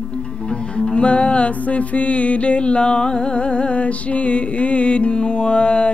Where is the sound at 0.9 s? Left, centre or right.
Left.